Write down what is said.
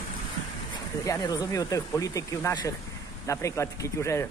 Я не розумію тых політиків наших, наприклад, кідь уже